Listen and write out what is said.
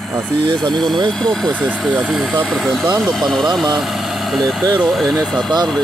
Así es, amigo nuestro, pues así se está presentando panorama fletero en esta tarde.